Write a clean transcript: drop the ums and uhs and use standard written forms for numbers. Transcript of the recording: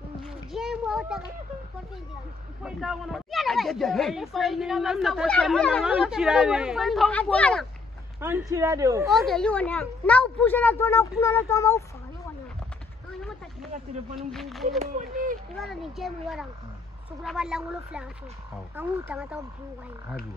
Diɲɛ mɔgɔw tɛ ka portefeuille di yan. Foyi t'a kɔnɔ. An cira de. An cira de o. Ok, ɲɔgɔn na yan. N'aw bougera dɔrɔn, n'aw kumana dɔrɔn, an b'aw faga ɲɔgɔn na. An ka ɲɔgɔn ta. Ne ka téléphone b'u bolo. I b'a dɔn nin jɛ min b'a la. Sukuraba lankolon filɛ an fɛ. An k'u ta ka taa bin u kan yen.